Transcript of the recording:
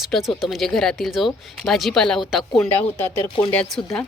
होतं. म्हणजे घरातील जो भाजीपाला होता, कोंडा होता, तर कोंड्यातसुद्धा.